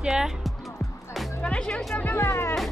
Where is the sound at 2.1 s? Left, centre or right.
Left.